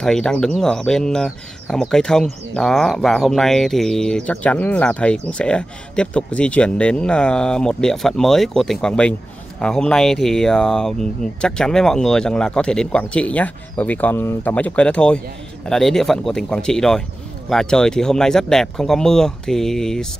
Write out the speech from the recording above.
Thầy đang đứng ở bên một cây thông đó, và hôm nay thì chắc chắn là thầy cũng sẽ tiếp tục di chuyển đến một địa phận mới của tỉnh Quảng Bình. Hôm nay thì chắc chắn với mọi người rằng là có thể đến Quảng Trị nhé, bởi vì còn tầm mấy chục cây đó thôi đã đến địa phận của tỉnh Quảng Trị rồi. Và trời thì hôm nay rất đẹp, không có mưa thì.